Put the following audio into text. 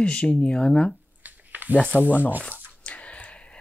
Virginiana dessa lua nova.